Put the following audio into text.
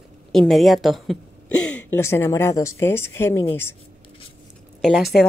Inmediato. Los enamorados, que es Géminis. El as de